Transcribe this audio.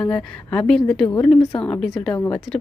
அபி இருந்துட்டு ஒரு நிமிஷம் அப்படின்னு சொல்லிட்டு அவங்க வச்சுட்டு.